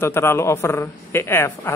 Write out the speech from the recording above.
Atau terlalu over EF.